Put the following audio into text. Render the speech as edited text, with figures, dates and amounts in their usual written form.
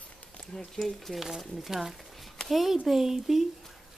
We got Jake here wanting to talk. Hey, baby.